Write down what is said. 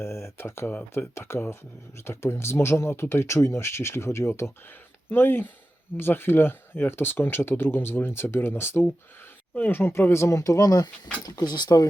Taka, że tak powiem, wzmożona tutaj czujność, jeśli chodzi o to. No i za chwilę, jak to skończę, to drugą zwolnicę biorę na stół. No i już mam prawie zamontowane, tylko zostały